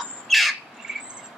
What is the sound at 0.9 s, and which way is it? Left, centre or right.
Cricket, centre.